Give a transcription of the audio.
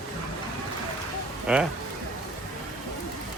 Eh?